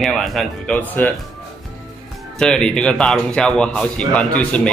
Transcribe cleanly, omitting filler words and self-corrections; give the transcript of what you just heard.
天晚上煮粥吃。这里这个大龙虾我好喜欢，就是没。